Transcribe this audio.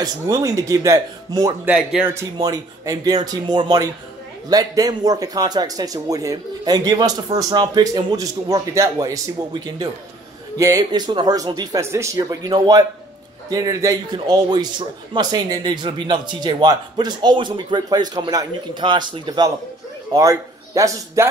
That's willing to give that guaranteed money and guarantee more money. Let them work a contract extension with him and give us the first round picks, and we'll just work it that way and see what we can do. Yeah, it's going to hurt us on defense this year, but you know what? At the end of the day, you can always – I'm not saying that there's going to be another T.J. Watt, but there's always going to be great players coming out, and you can constantly develop them. All right? That's